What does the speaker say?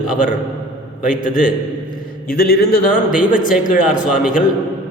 அவர் வைத்தது. இதிலிருந்து தான் தெய்வ சேக்கிழார் சுவாமிகள்.